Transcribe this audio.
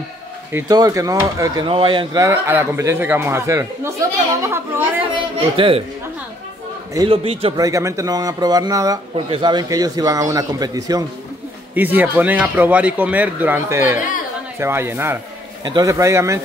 Y todo el que no vaya a entrar a la competencia que vamos a hacer. Nosotros vamos a probar eso. Ustedes. Ajá. Y los bichos prácticamente no van a probar nada porque saben que ellos sí van a una competición. Y si se ponen a probar y comer durante, se va a llenar. Entonces prácticamente.